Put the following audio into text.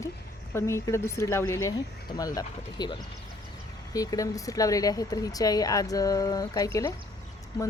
पण मी इकडे दुसरी लावलेली आहे, तुम्हाला दाखवते. हे बघा, हे इकडे मी दुसरी लावलेली आहे. तर हिची आई आज काय केलं?